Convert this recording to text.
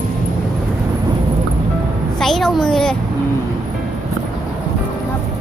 ไซส์เท่ามือเลย อืม ครับ